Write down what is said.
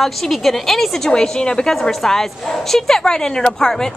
She'd be good in any situation, you know, because of her size. She'd fit right into an apartment.